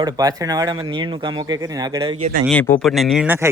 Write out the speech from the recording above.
આપણે પાછળના વાડામાં નીણનું કામ ઓકે કરીને આગળ આવી ગયા હતા. અહીંયા પોપટને નીણ નખાઈ.